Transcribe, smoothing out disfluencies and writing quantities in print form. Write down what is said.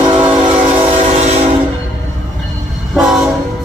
(no speech)